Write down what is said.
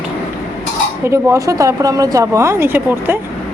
একটু বসো, তারপর আমরা যাবো। হ্যাঁ, নিচে পড়তে।